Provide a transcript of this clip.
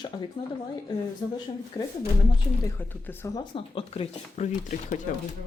А вікно давай залишимо відкрите, бо нема чим дихати тут. Ти согласна? Відкрити, провітрить хоча б.